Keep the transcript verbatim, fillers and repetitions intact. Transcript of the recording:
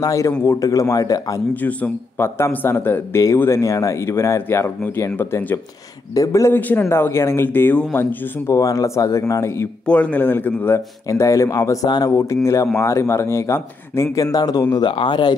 ഒന്നായിരം വോട്ടുകളുമായിട്ട് അഞ്ജൂസും പത്താം സ്ഥാനത്ത് ദേവ് തന്നെയാണ് ഇരുപതിനായിരത്തി അറുന്നൂറ്റി എൺപത്തി അഞ്ചും. ഡബിൾ എവിക്ഷൻ ഉണ്ടാവുകയാണെങ്കിൽ ദേവും അഞ്ജൂസും പോകാനുള്ള സാധ്യതകളാണ് ഇപ്പോൾ നിലനിൽക്കുന്നത്. എന്തായാലും അവസാന വോട്ടിംഗ് നില മാറി മറിഞ്ഞേക്കാം. നിങ്ങൾക്ക് എന്താണ് തോന്നുന്നത്? ആരായിരിക്കും?